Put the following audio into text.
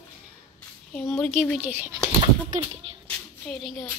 ये मुर्गी भी देखें, पकड़ के। ये।